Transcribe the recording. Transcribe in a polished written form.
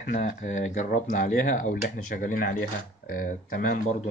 إحنا جربنا عليها أو اللي إحنا شغالين عليها تمام برضو.